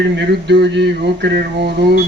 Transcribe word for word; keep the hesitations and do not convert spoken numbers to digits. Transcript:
ನಿರುದ್ಯೋಗಿ ಯುವಕರಿರ್ಬೋದು.